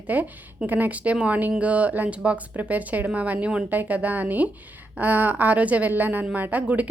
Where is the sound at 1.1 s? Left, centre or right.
Right.